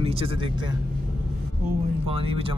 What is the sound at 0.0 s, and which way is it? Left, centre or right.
Speech, centre.